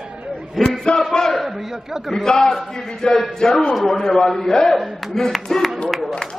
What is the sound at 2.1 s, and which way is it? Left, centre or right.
A man's voice, centre.